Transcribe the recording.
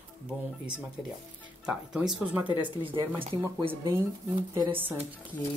Bom esse material. Tá, então esses foram os materiais que eles deram, mas tem uma coisa bem interessante que